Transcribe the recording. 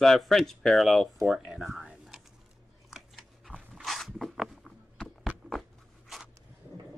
French parallel for Anaheim.